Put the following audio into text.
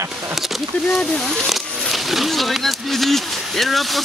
Je to ráda. Člověk nesmí říct, jedu na.